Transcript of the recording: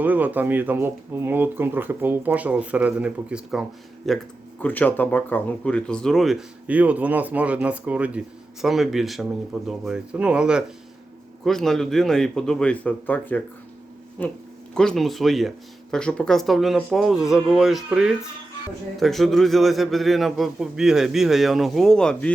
Там її там молотком трохи полупашила всередині по кісткам, як курча табака, ну курі то здорові. І от вона смажить на сковороді. Саме більше мені подобається. Ну, але кожна людина їй подобається так, як. Ну, кожному своє. Так що поки ставлю на паузу, забиваю шприц. Так що, друзі, Леся Петрівна побігає, бігає воно гола, бігає.